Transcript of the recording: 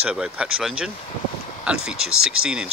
Turbo petrol engine and features 16-inch